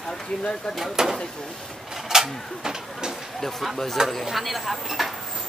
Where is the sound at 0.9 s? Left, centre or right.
Centre.